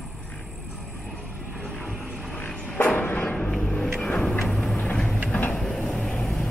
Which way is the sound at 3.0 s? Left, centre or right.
Left.